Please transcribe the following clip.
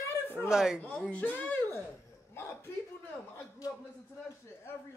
Like, Jalen. My people them. I grew up listening to that shit every.